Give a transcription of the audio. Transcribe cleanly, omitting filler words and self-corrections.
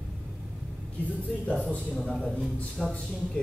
傷ついた組織の中に知覚神経。